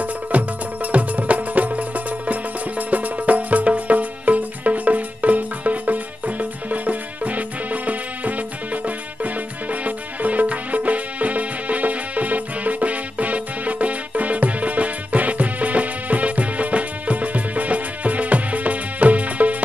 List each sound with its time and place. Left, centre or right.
0.0 s music: right